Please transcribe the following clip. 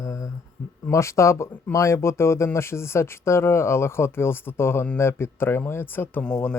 Масштаб має бути 1 на 64, але Hot Wheels до того не підтримується, тому вони